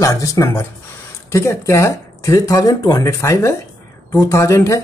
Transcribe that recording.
Largest number. ठीक है, क्या है? 3205 है, 2000 है।